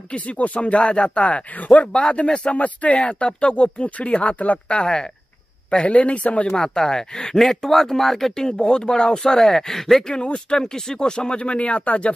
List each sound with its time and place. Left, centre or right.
0.1 s speech: left
4.7 s speech: left
6.4 s speech: centre
10.1 s speech: left